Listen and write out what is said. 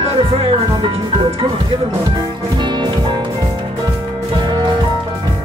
Better for Aaron on the keyboards. Come on, give it up.